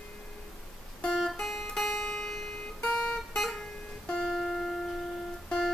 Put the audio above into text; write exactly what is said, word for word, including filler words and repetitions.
(no speech)